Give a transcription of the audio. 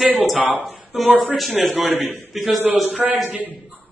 Tabletop, the more friction there's going to be, because those crags get